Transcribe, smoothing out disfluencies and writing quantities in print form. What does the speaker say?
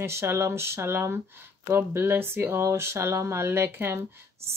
Shalom, shalom. God bless you all. Shalom Aleichem.